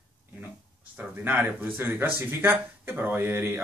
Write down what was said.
in straordinaria posizione di classifica, che però ieri